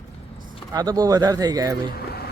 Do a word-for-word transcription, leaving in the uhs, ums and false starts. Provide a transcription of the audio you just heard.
આ તો બહુ વધારે થઈ ગયા ભાઈ.